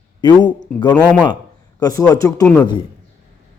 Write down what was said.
એવું ગણવામાં કશું અચૂકતું નથી.